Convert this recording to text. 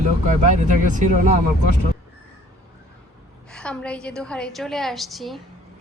লোক কয় বাইরে থেকে ছিল না, আমার কষ্ট। আমরা এই যে দোহারে চলে আসছি।